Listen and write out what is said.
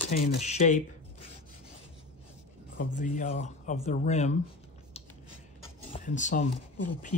Maintain the shape of the rim and some little